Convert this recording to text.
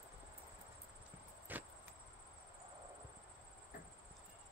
(no speech)